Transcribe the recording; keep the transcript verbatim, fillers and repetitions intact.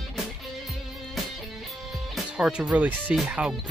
It's hard to really see how